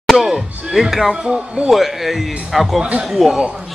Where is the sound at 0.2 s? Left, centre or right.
Centre.